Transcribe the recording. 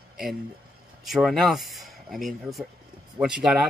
And sure enough, I mean, once she got out